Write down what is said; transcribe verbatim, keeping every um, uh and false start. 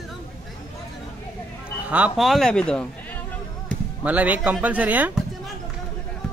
हाँ, फॉल है अभी तो, मतलब एक कंपलसरी है।